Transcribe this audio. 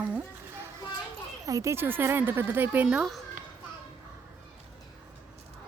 అయితే చూసారా ఎంత పెద్దదైపోయిందో.